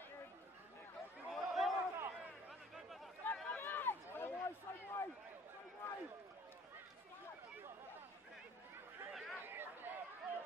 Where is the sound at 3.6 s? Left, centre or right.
Left.